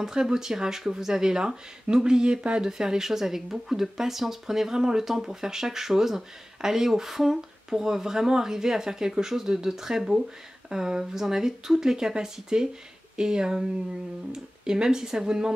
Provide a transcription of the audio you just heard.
Un très beau tirage que vous avez là. N'oubliez pas de faire les choses avec beaucoup de patience. Prenez vraiment le temps pour faire chaque chose. Allez au fond pour vraiment arriver à faire quelque chose de très beau. Vous en avez toutes les capacités et même si ça vous demande